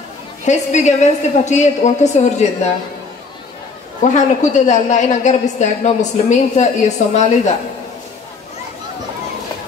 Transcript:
Xisbiga Vänsterpartiet waan ka soo horjeednaa, waxaana ku dadaalnaa inaan garab istaagno Muslimiinta iyo Soomaalida.